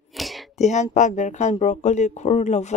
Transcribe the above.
Tihian pa ber khan broccoli khur lova.